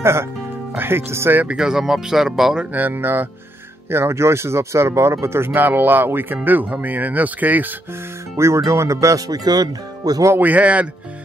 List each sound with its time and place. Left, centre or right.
0.0 s speech: right
1.4 s speech: centre
2.7 s speech: right
8.5 s speech: right
10.3 s speech: right